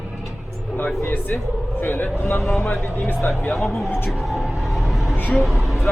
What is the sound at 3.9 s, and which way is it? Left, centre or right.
Speech, left.